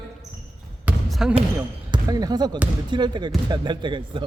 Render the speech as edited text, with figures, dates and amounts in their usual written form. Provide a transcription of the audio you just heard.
상민이 형. 상민이 항상 걷는데 티 날 때가 있고 티 안 날 때가 있어.